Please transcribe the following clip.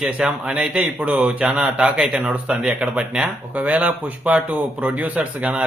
చేశాం అని అయితే ఇప్పుడు చాలా టాక్ అయితే నడుస్తుంది ఎక్కడ పట్టినా. ఒకవేళ పుష్ప 2 ప్రొడ్యూసర్స్ గన